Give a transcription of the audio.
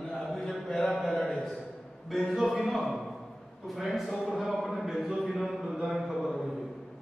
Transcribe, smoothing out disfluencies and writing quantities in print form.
અને આપ્યું છે પેરા પેરાડેસ બેન્ઝોફિનોન. તો ફ્રેન્ડ્સ, સૌપ્રથમ આપણને બેન્ઝોફિનોન બંધારણ ખબર હોવી જોઈએ.